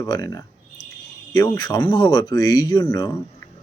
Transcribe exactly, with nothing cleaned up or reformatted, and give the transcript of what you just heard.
পারে না। এবং সম্ভবত এই জন্য।